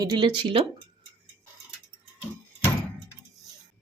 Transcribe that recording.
মিডিলে ছিল।